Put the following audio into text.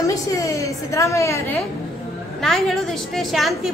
ರಮೇಶ್ ಸಿದ್ದರಾಮಯ್ಯ ಅವರೇ, ನಾ ಹೇಳೋದು ಇಷ್ಟೇ, ಶಾಂತಿ.